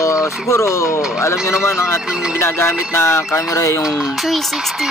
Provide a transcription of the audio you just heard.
Siguro, alam niyo naman ang ating ginagamit na camera yung 360.